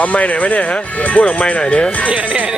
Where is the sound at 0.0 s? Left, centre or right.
Left.